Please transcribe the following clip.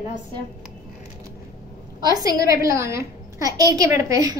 उससे। और single bread पे लगाना है। हाँ, एक ही ब्रेड पे।